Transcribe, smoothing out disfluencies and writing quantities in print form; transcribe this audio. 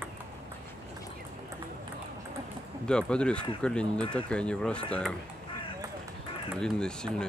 Да, подрезку Калинина такая непростая. Длинная, сильная.